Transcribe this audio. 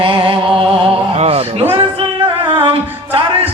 নূহ আলাইহিস সালাম চার।